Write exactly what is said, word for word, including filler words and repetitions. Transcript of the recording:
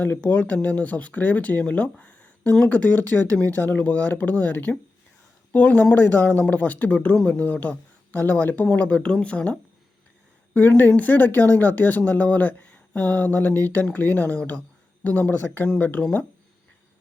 ഇപ്പോൾ തന്നെ ഒന്ന് സബ്സ്ക്രൈബ് ചെയ്യുമല്ലോ. നിങ്ങൾക്ക് തീർച്ചയായിട്ടും ഈ ചാനൽ ഉപകാരപ്പെടുന്നതായിരിക്കും. അപ്പോൾ നമ്മുടെ ഇതാണ് നമ്മുടെ ഫസ്റ്റ് ബെഡ്റൂം വരുന്നത് കേട്ടോ. നല്ല വലിപ്പമുള്ള ബെഡ്റൂംസാണ്. വീടിന്റെ ഇൻസൈഡൊക്കെ ആണെങ്കിൽ അത്യാവശ്യം നല്ലപോലെ നല്ല neat and clean ആണ് കേട്ടോ. ഇത് നമ്മുടെ സെക്കൻഡ് ബെഡ്റൂം.